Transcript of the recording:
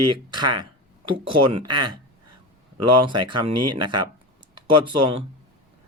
ค่ะ ทุกคนอ่ะ ลองใส่คำนี้นะครับ กดส่ง